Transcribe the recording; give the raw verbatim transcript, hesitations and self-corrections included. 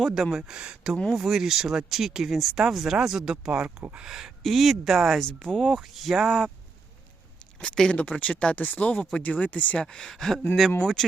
Тому вирішила, тільки він став, зразу до парку. І дасть Бог, я встигну прочитати слово, поділитися не.